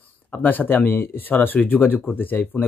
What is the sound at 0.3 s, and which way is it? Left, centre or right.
Speech, left.